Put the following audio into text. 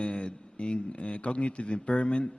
In cognitive impairment.